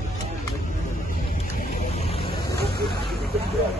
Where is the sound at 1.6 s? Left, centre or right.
Centre.